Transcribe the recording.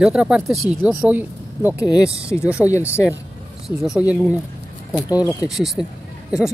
De otra parte, si yo soy lo que es, si yo soy el ser, si yo soy el uno con todo lo que existe, eso